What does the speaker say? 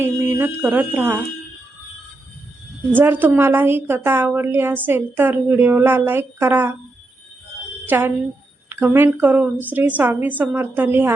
मेहनत करत राहा. जर तुम्हाला ही कथा आवडली असेल तर व्हिडिओला लाईक करा, कमेंट करून श्री स्वामी समर्थ लिहा.